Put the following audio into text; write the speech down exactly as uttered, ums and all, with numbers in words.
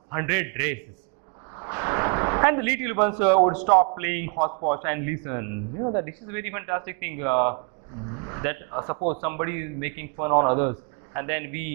Hundred dresses. And the little ones uh, would stop playing hopscotch and listen. You know that this is a very fantastic thing uh, that uh, suppose somebody is making fun on others and then we.